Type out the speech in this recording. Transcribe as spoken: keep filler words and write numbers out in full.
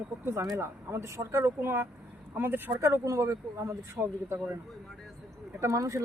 কত ঝামেলা। আমাদের সরকারও কোনো আমাদের সরকারও কোনোভাবে আমাদের সহযোগিতা করে না। একটা মানুষের।